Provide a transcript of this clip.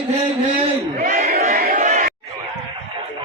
เฮงเฮง